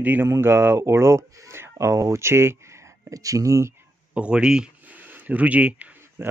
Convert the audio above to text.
دوی له مونږ اوړو او چې چینی، غوړي، روجې.